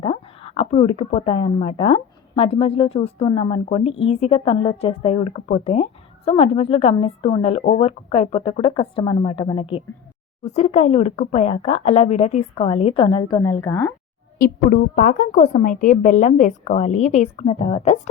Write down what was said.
అప్పుడు ఉడికిపోతాయి అన్నమాట. మధ్య మధ్యలో చూస్తూ ఉన్నాం అనుకోండి, ఈజీగా తొనలు వచ్చేస్తాయి ఉడికిపోతే. సో మధ్య మధ్యలో గమనిస్తూ ఉండాలి, ఓవర్ కుక్ అయిపోతే కూడా కష్టం అనమాట మనకి. ఉసిరికాయలు ఉడికిపోయాక అలా విడతీసుకోవాలి తొనలు తొనలుగా. ఇప్పుడు పాకం కోసం అయితే బెల్లం వేసుకోవాలి. వేసుకున్న తర్వాత